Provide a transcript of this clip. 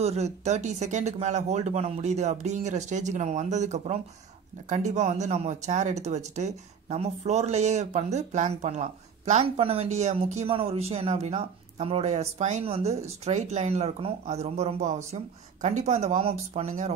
ஒரு 30 செகண்டுக்கு மேலே ஹோல்டு பண்ண முடியுது அப்படிங்கிற ஸ்டேஜுக்கு நம்ம வந்ததுக்கப்புறம் கண்டிப்பாக வந்து நம்ம சேர் எடுத்து வச்சுட்டு நம்ம ஃப்ளோர்லேயே வந்து பிளாங்க் பண்ணலாம். பிளாங்க் பண்ண வேண்டிய முக்கியமான ஒரு விஷயம் என்ன அப்படின்னா, நம்மளுடைய ஸ்பைன் வந்து ஸ்ட்ரைட் லைனில் இருக்கணும். அது ரொம்ப ரொம்ப அவசியம். கண்டிப்பாக இந்த வார்ம் அப்ஸ் பண்ணுங்கள்.